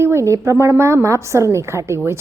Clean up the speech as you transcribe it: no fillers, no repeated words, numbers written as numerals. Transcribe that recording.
હોય ને એ પ્રમાણમાં માપસરની ખાટી હોય.